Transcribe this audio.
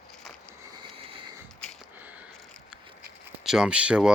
Cam şişe var.